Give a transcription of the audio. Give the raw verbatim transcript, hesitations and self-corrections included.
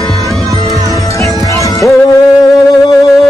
Oh, oh, oh, oh, oh.